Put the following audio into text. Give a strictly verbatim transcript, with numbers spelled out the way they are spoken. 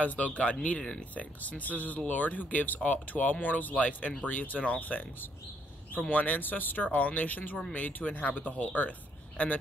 As though God needed anything, since it is the Lord who gives all, to all mortals life and breathes in all things. From one ancestor all nations were made to inhabit the whole earth, and the